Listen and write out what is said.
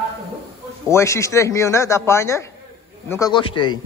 O EX3000, né? Da Pioneer. Nunca gostei.